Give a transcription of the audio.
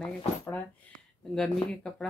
के कपड़ा, गर्मी के कपड़ा।